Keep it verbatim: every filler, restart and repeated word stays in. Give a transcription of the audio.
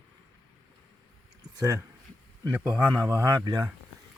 Це непогана вага для.